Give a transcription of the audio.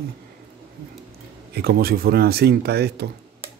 Es como si fuera una cinta esto.